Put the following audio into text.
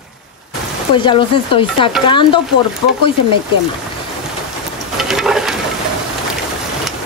Pues ya los estoy sacando por poco y se me quema.